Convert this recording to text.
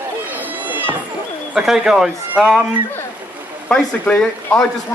Okay guys, basically I just want